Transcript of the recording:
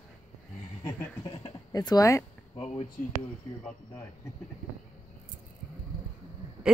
It's what? What would she do if you were about to die?